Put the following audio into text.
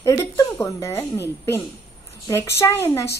എടുത്തും കൊണ്ട് നിൽപ്പിൻ. രക്ഷ എന്ന